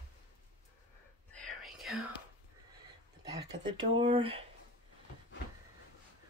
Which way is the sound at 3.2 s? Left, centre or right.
Centre.